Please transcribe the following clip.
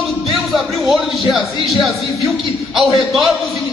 Deus abriu o olho de Geazi, Geazi viu que ao redor dos